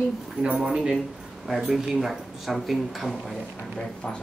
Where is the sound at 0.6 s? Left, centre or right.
Centre.